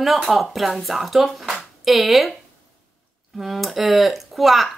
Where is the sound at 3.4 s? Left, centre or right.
Centre.